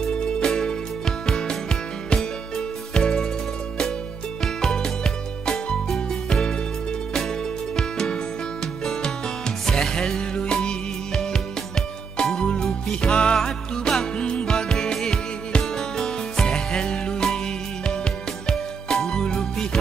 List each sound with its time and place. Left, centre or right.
0.0 s music: centre
4.6 s music: centre
7.7 s music: centre
9.7 s music: centre
12.2 s music: centre
18.5 s music: centre